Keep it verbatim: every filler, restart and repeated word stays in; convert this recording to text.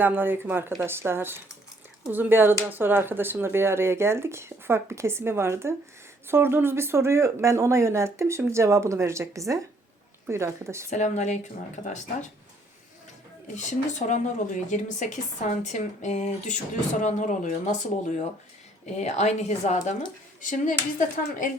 Selamünaleyküm arkadaşlar. Uzun bir aradan sonra arkadaşımla bir araya geldik. Ufak bir kesimi vardı. Sorduğunuz bir soruyu ben ona yönelttim. Şimdi cevabını verecek bize. Buyur arkadaşım. Selamünaleyküm arkadaşlar. E, Şimdi soranlar oluyor. yirmi sekiz santim e, düşüklüğü soranlar oluyor. Nasıl oluyor? E, aynı hizada mı? Şimdi biz de tam el